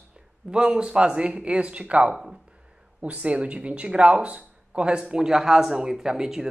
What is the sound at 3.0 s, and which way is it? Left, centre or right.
Speech, right.